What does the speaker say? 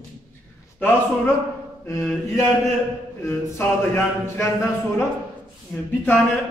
Daha sonra ileride sağda, yani trenden sonra bir tane.